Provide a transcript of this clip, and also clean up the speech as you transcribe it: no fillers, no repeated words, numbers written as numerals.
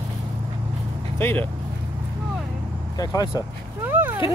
Feed it. No. Go closer. No. Get